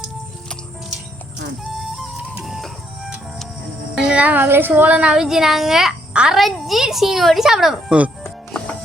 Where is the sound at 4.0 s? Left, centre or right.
Centre.